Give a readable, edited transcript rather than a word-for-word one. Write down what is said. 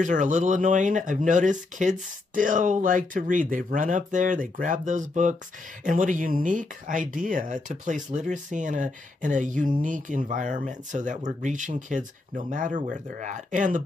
Are a little annoying. I've noticed kids still like to read. They run up there, they grab those books, and what a unique idea to place literacy in a unique environment so that we're reaching kids no matter where they're at. And the